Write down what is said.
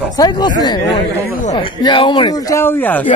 最高っすね。いや、ほんまに。ちゃうやん。いや。